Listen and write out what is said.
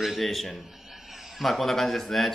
Rotation。まあこんな感じですね。